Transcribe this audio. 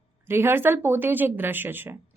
Rehearsal પોતે જ એક દ્રશ્ય છે.